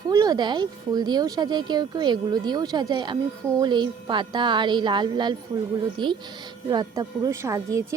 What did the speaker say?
ফুলও দেয়, ফুল দিয়েও সাজায় কেউ কেউ, এগুলো দিয়েও সাজায়। আমি ফুল, এই পাতা আর এই লাল লাল ফুলগুলো দিয়েই রথটা পুরো সাজিয়েছি।